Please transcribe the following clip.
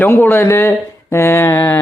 ഏറ്റവും കൂടുതൽ.